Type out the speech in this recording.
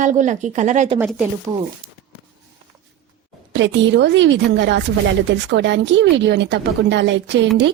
4 lucky colour అయితే మరి తెలుపు. ప్రతిరోజు ఈ విధంగా రాశి ఫలాలు తెలుసుకోవడానికి వీడియోని తప్పకుండా లైక్ చేయండి.